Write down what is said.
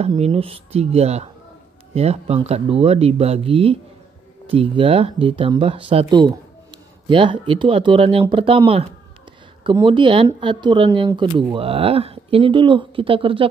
Minus 3 ya, pangkat 2 dibagi 3 ditambah 1. Ya, itu aturan yang pertama. Kemudian aturan yang kedua, ini dulu kita kerjakan.